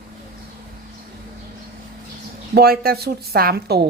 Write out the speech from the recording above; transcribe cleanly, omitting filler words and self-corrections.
บอยแต่ชุดสามโต